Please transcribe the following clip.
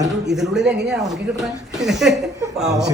ഇതിനുള്ളിൽ എങ്ങനെയാ ഉണക്കി കിട്ടണേ? പാവം.